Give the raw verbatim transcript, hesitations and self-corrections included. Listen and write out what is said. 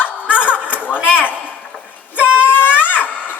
แน่ เจ๊